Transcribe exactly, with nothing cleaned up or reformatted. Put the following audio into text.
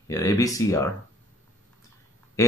Here A B C are.